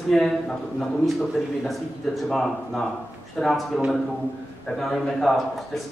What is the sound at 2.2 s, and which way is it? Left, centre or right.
Speech, centre.